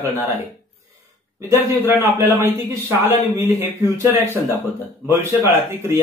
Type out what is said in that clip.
करणार आहे. विद्यार्थी मित्रांनो, आपल्याला माहिती की शाल आणि विल हे फ्युचर ॲक्शन दाखवतात, भविष्य काळातली क्रिया.